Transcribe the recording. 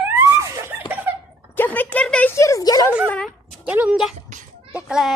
Köpekleri değişiyoruz. Gel oğlum bana. Gel oğlum gel. Gel.